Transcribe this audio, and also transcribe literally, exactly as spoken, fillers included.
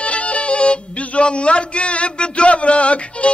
Biz onlar gibi toprak.